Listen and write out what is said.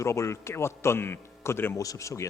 유럽을 깨웠던 그들의 모습 속에.